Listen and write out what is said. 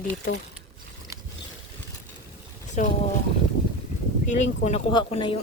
Dito. So, feeling ko nakuha ko na yung